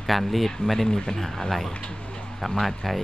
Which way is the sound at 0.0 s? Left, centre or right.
Centre.